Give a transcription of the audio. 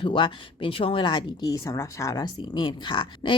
ถือว่าเป็นช่วงเวลาดีๆสำหรับชาวราศีเมษค่ะ ใน